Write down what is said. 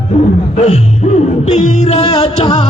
পীরে।